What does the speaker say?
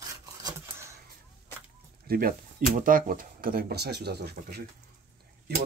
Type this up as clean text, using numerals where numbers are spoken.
Ребят, и вот так вот, когда их бросаю сюда тоже покажи. И вот.